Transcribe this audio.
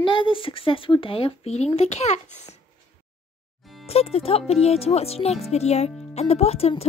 Another successful day of feeding the cats. Click the top video to watch the next video and the bottom to